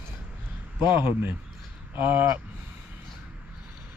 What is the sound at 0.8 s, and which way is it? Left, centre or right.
Speech, right.